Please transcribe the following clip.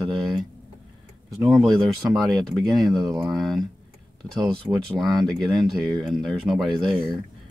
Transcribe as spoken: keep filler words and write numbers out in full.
Today. Because normally there's somebody at the beginning of the line to tell us which line to get into, and there's nobody there.